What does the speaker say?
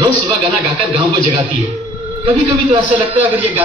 रोज सुबह गाना गाकर गांव को जगाती है। कभी कभी तो ऐसा लगता है अगर ये।